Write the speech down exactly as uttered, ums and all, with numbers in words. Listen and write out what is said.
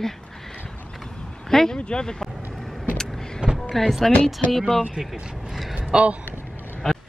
Hey. Let me drive the car. Guys, let me tell you about. Oh.